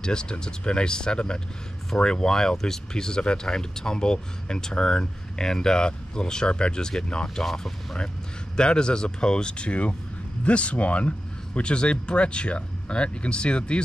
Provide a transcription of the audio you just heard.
Distance. It's been a sediment for a while. These pieces have had time to tumble and turn, and little sharp edges get knocked off of them, right? That is as opposed to this one, which is a breccia, right? You can see that these